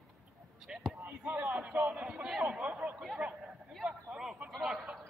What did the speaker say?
Easy, control, control, control, control. Come on.